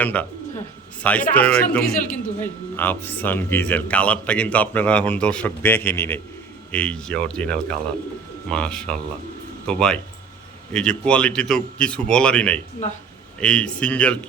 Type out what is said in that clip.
হ্যাঁ। সাইজ তো একদম কিন্তু ভাই। আফসান গিজেল কালারটা কিন্তু আপনারা এখন দর্শক দেখেনি নেই, এই যে অরিজিনাল কালার, মাশাল্লাহ। তো ভাই, এই যে কোয়ালিটি তো কিছু বলারই নাই। না। এই সিঙ্গেল।